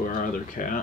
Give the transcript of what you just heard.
Our other cat.